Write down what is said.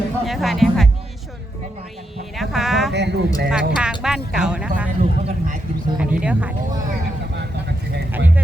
เนี่ยค่ะเนี่ยค่ะที่ชลบุรีนะคะ แม่ลูกแล้ว ปากทางบ้านเก่านะคะ แม่ลูกเขากันหากิน อันนี้เด้อค่ะ อันนี้ก็